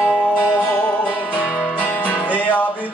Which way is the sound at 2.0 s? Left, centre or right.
Left.